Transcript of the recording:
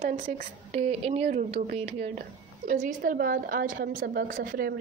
And sixth day in your Urdu period. अज़ीज़ तलबात, आज हम सबक सफ़र।